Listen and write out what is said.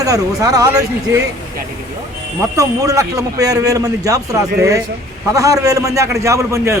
గారు ఒకసారి ఆలోచించి మొత్తం 3,36,000 మంది జాబ్స్ రాస్తే 16,000 మంది అక్కడ జాబులు పొందారు.